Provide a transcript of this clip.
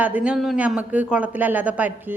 അതിനൊന്നും നമുക്ക് കുളത്തിലല്ലാതെ പറ്റില്ല.